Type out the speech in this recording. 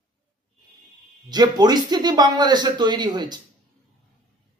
যে পরিস্থিতি বাংলাদেশে তৈরি হয়েছে।